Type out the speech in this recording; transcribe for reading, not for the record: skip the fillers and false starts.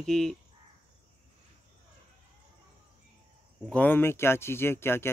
कि गांव में क्या चीज़ें क्या क्या।